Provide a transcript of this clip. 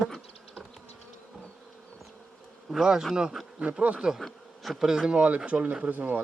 Важно не просто, щоб перезимували пчоли, не перезимували.